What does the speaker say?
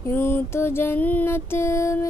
यूं तो जन्नत में।